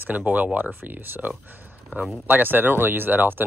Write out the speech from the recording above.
It's going to boil water for you. So like I said, I don't really use that often.